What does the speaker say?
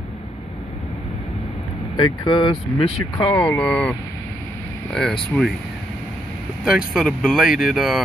Hey, cuz, missed your call last week. But thanks for the belated